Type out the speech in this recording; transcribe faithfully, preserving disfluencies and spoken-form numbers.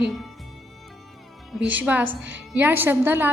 विश्वास या शब्दाला.